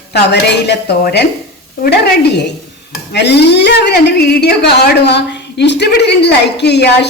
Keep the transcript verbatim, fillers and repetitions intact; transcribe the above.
തവരയിലെ തോരൻ ഇവിടെ റെഡിയായി. എല്ലാവരും എന്റെ വീഡിയോ കാണുക, ഇഷ്ടപ്പെട്ടിട്ടുണ്ടെങ്കിൽ ലൈക്ക് ചെയ്യുക.